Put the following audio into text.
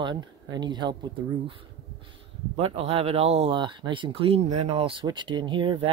I need help with the roof. But I'll have it all nice and clean, then I'll switch to in here.